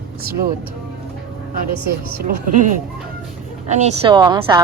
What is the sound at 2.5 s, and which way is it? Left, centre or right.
A woman's voice, right.